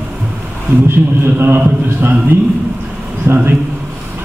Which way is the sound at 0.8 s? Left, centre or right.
Right.